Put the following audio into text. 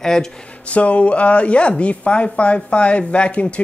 Edge. So yeah, the 555 vacuum tube.